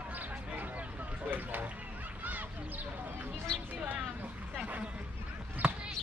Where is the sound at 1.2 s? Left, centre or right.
Right.